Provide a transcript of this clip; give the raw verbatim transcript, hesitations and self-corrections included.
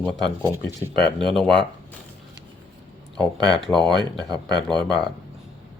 วัดทันกงปีสิบแปดเนื้อนวะ เอาแปดร้อยนะครับแปดร้อยบาท